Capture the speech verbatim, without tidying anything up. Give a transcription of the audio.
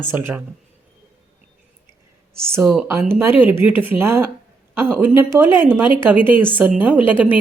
சொல்கிறாங்க. ஸோ அந்த மாதிரி ஒரு பியூட்டிஃபுல்லாக உன்னை போல் இந்த மாதிரி கவிதை சொன்ன உலகமே.